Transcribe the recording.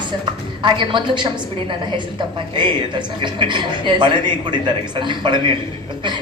Sir, ಹಾಗೆ ಮೊದಲು ಕ್ಷಮಿಸ್ಬಿಡಿ, ನನ್ನ ಹೆಸರು ತಪ್ಪಾಗಿ. ಏ, that's okay. Yes. Palani ಕೂಡ ಇದ್ದಾರೆ, ಸಂದೀಪ್ ಪಳನಿ ಹೇಳಿದ್ರು.